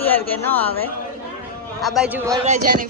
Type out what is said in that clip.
કે ન આવે. આ બાજુ વરરાજાની.